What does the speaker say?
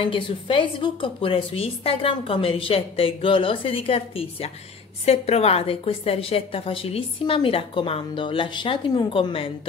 Anche su Facebook oppure su Instagram come Ricette Golose di Cartisia. Se provate questa ricetta facilissima, mi raccomando, lasciatemi un commento.